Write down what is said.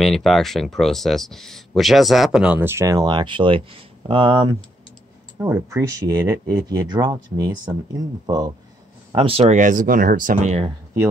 Manufacturing process, which has happened on this channel actually. I would appreciate it if you dropped me some info. I'm sorry guys, it's going to hurt some of your feelings.